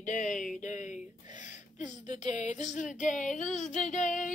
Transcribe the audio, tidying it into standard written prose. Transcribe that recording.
Day, day. This is the day, this is the day, this is the day.